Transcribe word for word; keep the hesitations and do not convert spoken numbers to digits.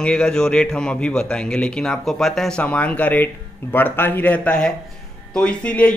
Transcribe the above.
जो रेट हम अभी बताएंगे, लेकिन आपको पता है सामान का रेट बढ़ता ही रहता है, तो इसीलिए।